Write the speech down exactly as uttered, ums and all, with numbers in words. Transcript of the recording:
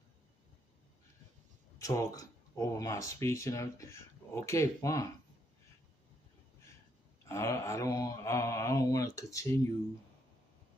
Talk over my speech and everything. Okay, fine. I, I don't I, I don't wanna continue.